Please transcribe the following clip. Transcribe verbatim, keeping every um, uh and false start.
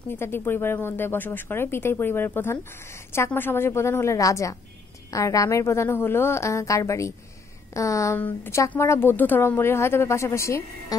পিতৃতান্ত্রিক পরিবারের মধ্যে বসবাস করে। পিতাই পরিবারের প্রধান। চাকমা সমাজের প্রধান হলো রাজা, আর গ্রামের প্রধান হলো কারবারি। চাকমারা বৌদ্ধ ধর্মাবলম্বী হয়, তবে পাশাপাশি।